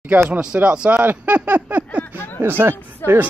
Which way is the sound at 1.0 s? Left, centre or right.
Right.